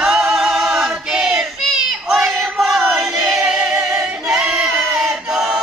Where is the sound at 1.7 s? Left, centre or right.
Centre.